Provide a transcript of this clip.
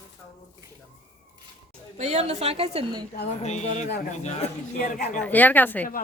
ভাইয়া, আপনি চা খাইছেন নি? এর কাছে।